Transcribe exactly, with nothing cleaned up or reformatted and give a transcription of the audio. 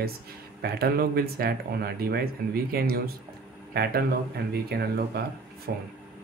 Pattern lock will set on our device and we can use pattern lock and we can unlock our phone.